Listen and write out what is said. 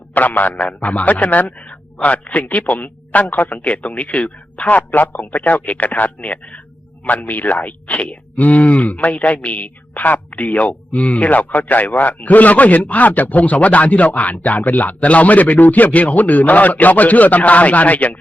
ประมาณนั้น ประมาณนั้น เพราะฉะนั้นสิ่งที่ผมตั้งข้อสังเกตตรงนี้คือ ภาพลักษณ์ของพระเจ้าเอกทัตเนี่ย มันมีหลายเฉด ไม่ได้มีภาพเดียวที่เราเข้าใจว่า คือเราก็เห็นภาพจากพงศาวดารที่เราอ่านจานเป็นหลัก แต่เราไม่ได้ไปดูเทียบเคียงกับคนอื่นนะเราก็เชื่อตามๆกัน ใช่อย่าง